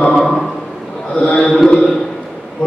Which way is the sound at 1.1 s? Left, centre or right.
Left.